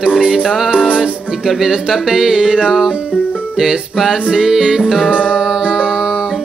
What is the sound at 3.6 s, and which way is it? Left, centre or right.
Music, centre.